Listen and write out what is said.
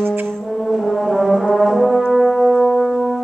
(no speech)